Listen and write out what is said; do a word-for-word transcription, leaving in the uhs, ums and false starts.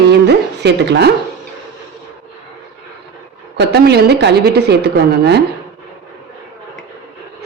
வந்து சேர்த்துக்கலாம். கொத்தமல்லி வந்து கழுவிட்டு சேர்த்துக்கோங்க.